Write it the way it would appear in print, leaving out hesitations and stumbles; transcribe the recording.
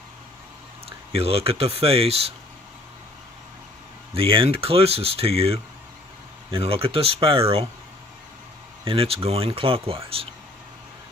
You look at the face, the end closest to you, and look at the spiral, and it's going clockwise.